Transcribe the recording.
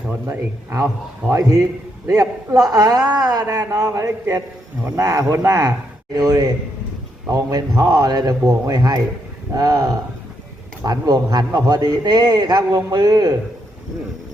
ชนแล้วอีก เอาขออีกที เรียบร้อยแน่นอนหมายเลข7หัวหน้าหัวหน้าดูดิ ตรงเป็นท่อเลยแต่บ่วงไม่ให้ เออ สันบ่วงหันมาพอดี นี่ครับวงมือ